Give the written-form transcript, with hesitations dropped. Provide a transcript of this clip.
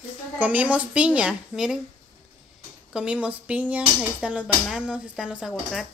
Comimos piña, miren. Comimos piña, ahí están los bananos, están los aguacates.